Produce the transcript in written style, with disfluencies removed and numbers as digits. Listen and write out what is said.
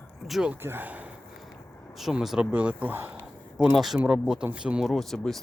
Бджолки. Що ми зробили по нашим роботам в цьому році?